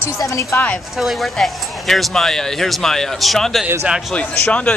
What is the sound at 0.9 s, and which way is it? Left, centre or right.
Speech, centre.